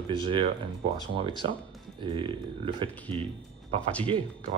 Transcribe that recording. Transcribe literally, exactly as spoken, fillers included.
Pêcher un poisson avec ça, et le fait qu'il pas fatigué.